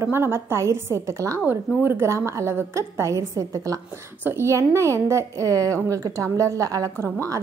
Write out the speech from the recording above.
அப்புறமா நம்ம தயிர் சேர்த்துக்கலாம். ஒரு 100 கிராம் அளவுக்கு தயிர் சேர்த்துக்கலாம். ஸோ எண்ணெய் எந்த உங்களுக்கு டம்ளரில் அளக்குறோமோ.